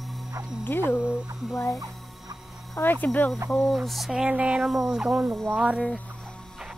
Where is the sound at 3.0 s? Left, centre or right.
Left.